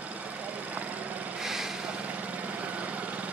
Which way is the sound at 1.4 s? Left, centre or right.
Centre.